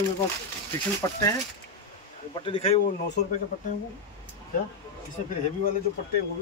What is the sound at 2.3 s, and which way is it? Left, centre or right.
Speech, left.